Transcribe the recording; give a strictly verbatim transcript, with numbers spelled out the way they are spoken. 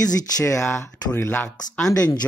Easy chair to relax and enjoy.